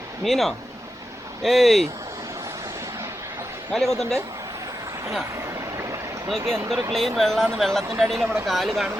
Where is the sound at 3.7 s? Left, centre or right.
Centre.